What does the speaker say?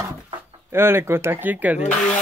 Eso le costó aquí, calidad.